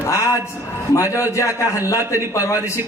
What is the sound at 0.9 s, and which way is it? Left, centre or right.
Speech, left.